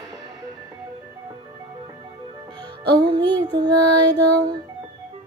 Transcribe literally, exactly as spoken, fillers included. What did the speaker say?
Oh, leave the light on.